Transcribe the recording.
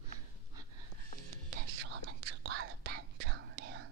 但是我们只挂了半张脸。